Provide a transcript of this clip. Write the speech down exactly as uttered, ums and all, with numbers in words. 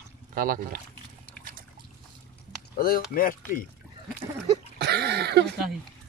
কালা কোনটা? নেস্টি।